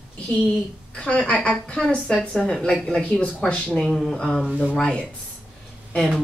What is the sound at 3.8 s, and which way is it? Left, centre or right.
Speech, centre.